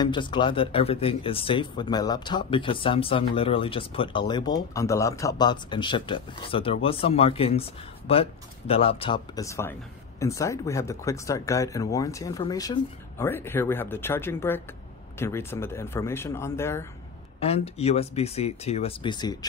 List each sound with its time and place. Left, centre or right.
0.0 s speech: centre
17.4 s speech: left